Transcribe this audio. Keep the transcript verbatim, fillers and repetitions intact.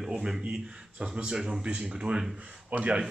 Oben im i, sonst müsst ihr euch noch ein bisschen gedulden. Und ja, ich